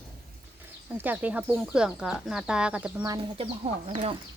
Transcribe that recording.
หลังจากที่เราปรุงเครื่องก็หน้าตาก็จะประมาณนี้ เราจะมาห่อนะพี่น้อง